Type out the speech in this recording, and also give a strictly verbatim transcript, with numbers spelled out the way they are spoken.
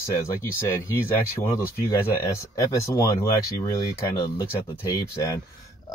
Says, like you said, he's actually one of those few guys at S- F S one who actually really kind of looks at the tapes and